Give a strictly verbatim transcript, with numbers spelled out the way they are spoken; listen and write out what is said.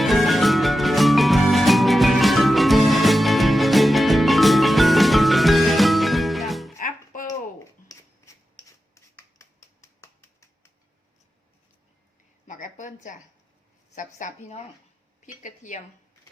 ยำแอปเปิล หมักแอปเปิลจ้ะ สับๆพี่น้องพริกกระเทียม